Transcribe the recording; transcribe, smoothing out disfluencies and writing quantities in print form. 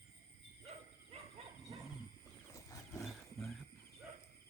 มาครับ